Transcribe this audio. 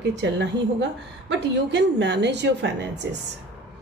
के चलना ही होगा, but you can manage your finances.